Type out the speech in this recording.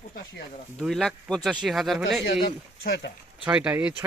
85,000। 2,85,000 হলে এই ছয়টা। ছয়টা, এই।